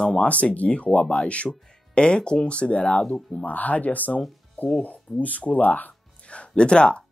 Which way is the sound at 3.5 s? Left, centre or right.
Left.